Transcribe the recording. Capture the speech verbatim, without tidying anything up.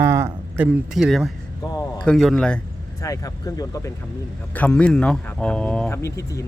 เต็มที่เลยใช่ไหม ก็ เครื่องยนต์อะไร ใช่ครับ เครื่องยนต์ก็เป็นคัมมินครับ คัมมินเนาะ ครับ อ๋อ คัมมินที่จีน